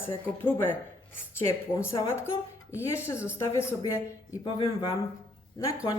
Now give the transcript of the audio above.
Jako próbę z ciepłą sałatką i jeszcze zostawię sobie i powiem Wam na koniec.